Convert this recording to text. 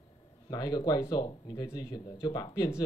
哪一个怪兽，你可以自己选择，就把变质。